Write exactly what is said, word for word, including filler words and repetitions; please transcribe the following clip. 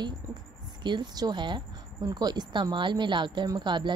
Skills जो है उनको इस्तेमाल में लाकर मुकाबला।